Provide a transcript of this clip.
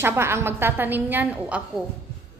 Siya ba ang magtatanim niyan o ako?